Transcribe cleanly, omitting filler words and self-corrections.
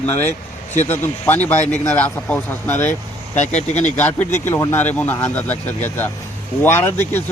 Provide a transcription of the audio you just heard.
आहे, शेतातून पाणी बाहेर निघणार आहे असा पाऊस असणार आहे. काही काही ठिकाणी गारपीट देखील होणार आहे, म्हणून हा अंदाज लक्षात घ्यायचा. वारा देखील.